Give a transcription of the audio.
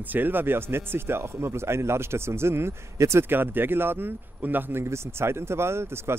Weil wir aus Netzsicht da auch immer bloß eine Ladestation sind. Jetzt wird gerade der geladen und nach einem gewissen Zeitintervall, das quasi